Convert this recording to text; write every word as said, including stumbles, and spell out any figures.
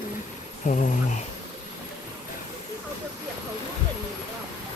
อ๋อ